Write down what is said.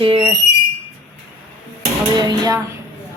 હવે અહીંયા.